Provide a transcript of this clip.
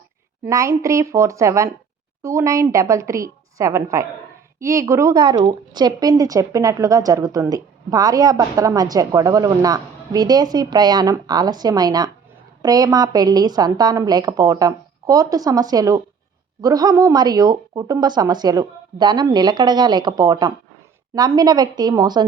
9347293375. ఈ గురువుగారు చెప్పింది చెప్పినట్లుగా జరుగుతుంది. భార్యాభర్తల మధ్య గొడవలు ఉన్నా, విదేశీ ప్రయాణం ఆలస్యమైన, ప్రేమ, పెళ్ళి, సంతానం లేకపోవటం, కోర్టు సమస్యలు, గృహము మరియు కుటుంబ సమస్యలు, ధనం నిలకడగా లేకపోవటం, నమ్మిన వ్యక్తి మోసం.